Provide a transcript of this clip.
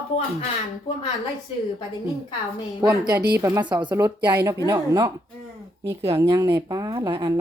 พวมอ่านไล่สื่อไปได้ยินข่าวแม่ พวมใจดีไปมาเสาสลดใจเนาะพี่น้องเนาะ มีเครื่องหยังในป้าหลายอัน